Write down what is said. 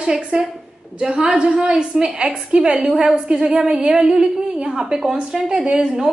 x है, जहां जहां इसमें x की वैल्यू है उसकी जगह हमें ये वैल्यू लिखनी है। यहाँ पे कांस्टेंट है, there is no.